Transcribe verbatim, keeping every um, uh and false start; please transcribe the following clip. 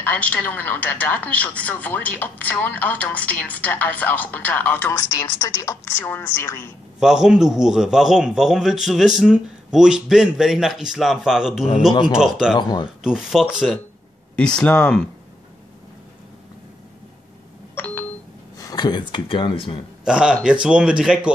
Einstellungen unter Datenschutz sowohl die Option Ortungsdienste als auch unter Ortungsdienste die Option Siri. Warum, du Hure? Warum? Warum willst du wissen, wo ich bin, wenn ich nach Islam fahre, du Warte, Nuttentochter? Nochmal, nochmal. Du Fotze. Islam. Okay, jetzt geht gar nichts mehr. Aha, jetzt wurden wir direkt